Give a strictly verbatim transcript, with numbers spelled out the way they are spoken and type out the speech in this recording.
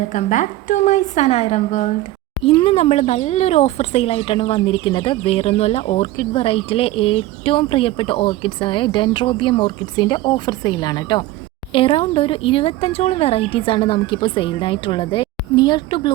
Welcome back to my Sanairam World. ഇന്ന് നമ്മൾ നല്ലൊരു ഓഫർ സെയിലായിട്ടാണ് വന്നിരിക്കുന്നത്. വേറൊന്നുമല്ല, ഓർക്കിഡ് വെറൈറ്റിയിലെ ഏറ്റവും പ്രിയപ്പെട്ട ഓർക്കിഡ്സായ ഡെൻഡ്രോബിയം ഓർക്കിഡ്സിന്റെ ഓഫർ സെയിലാണ് കേട്ടോ. എറൗണ്ട് ഒരു ഇരുപത്തഞ്ചോളം വെറൈറ്റീസാണ് നമുക്കിപ്പോൾ സെയിലിനായിട്ടുള്ളത്. Near to blue.